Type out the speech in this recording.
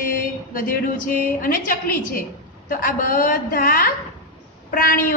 ગધેડું છે અને ચકલી છે. તો આ બધા પ્રાણીઓ.